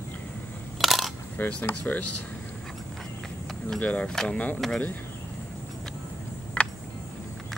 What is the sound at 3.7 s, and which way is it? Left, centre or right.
Speech, centre.